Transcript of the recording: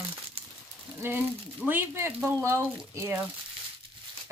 And leave it below if